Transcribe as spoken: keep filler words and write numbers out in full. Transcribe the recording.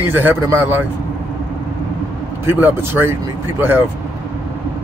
Things that happened in my life. People have betrayed me. People have.